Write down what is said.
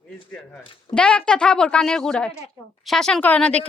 দাও একটা থাবর কানের গুড়ায়, শাসন করে না দেখে।